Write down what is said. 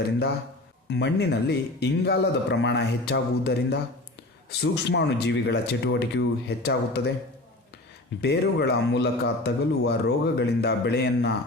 ಮಣ್ಣಿನಲ್ಲಿ ಇಂಗಾಲದ ಪ್ರಮಾಣ ಹೆಚ್ಚಾಗುವುದರಿಂದ ಸೂಕ್ಷ್ಮಾಣುಜೀವಿಗಳ ಚಟುವಟಿಕೆಯು ಹೆಚ್ಚಾಗುತ್ತದೆ. ಬೇರುಗಳ ಮೂಲಕ ತಗುಲುವ ರೋಗಗಳಿಂದ ಬೆಳೆಯನ್ನು.